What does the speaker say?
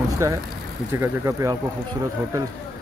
का है। जगह जगह पे आपको खूबसूरत होटल।